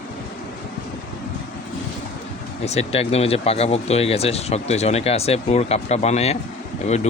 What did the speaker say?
এই সেটটা একদম এই যে পাকাপোক্ত হয়ে গেছে, শক্ত হয়েছে। অনেকে আছে পুরো কাপটা বানায় এবার।